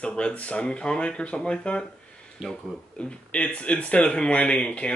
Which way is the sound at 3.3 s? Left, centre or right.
Left.